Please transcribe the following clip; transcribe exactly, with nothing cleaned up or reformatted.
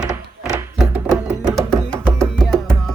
ചെന്നല്ലു.